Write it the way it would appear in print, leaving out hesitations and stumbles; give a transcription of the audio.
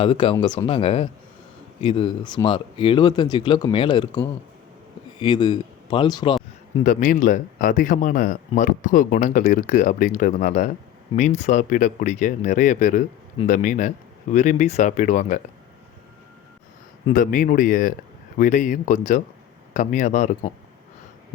அதுக்கு அவங்க சொன்னாங்க, இது சுமார் 75 கிலோக்கு மேலே இருக்கும். இது பால்சுறா. இந்த மீனில் அதிகமான மருத்துவ குணங்கள் இருக்குது அப்படிங்கிறதுனால மீன் சாப்பிடக்கூடிய நிறைய பேர் இந்த மீனை விரும்பி சாப்பிடுவாங்க. இந்த மீனுடைய விலையும் கொஞ்சம் கம்மியாக தான் இருக்கும்.